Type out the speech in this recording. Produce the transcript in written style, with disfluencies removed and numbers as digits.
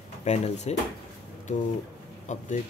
Panel से। तो अब देख।